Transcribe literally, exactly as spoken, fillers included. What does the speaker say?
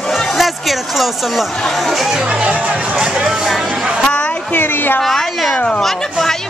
Let's get a closer look. Hi, Kitty. How are you? Wonderful. How you